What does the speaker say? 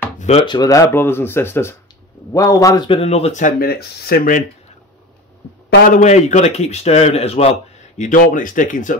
Virtually there, brothers and sisters. Well, that has been another 10 minutes simmering. By the way, you've got to keep stirring it as well. You don't want it sticking to the